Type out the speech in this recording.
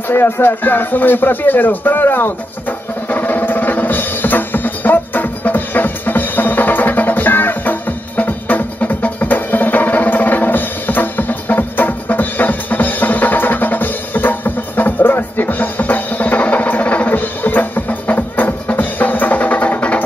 Остается Карсону и Пропеллеру. Второй раунд. Оп. Ростик.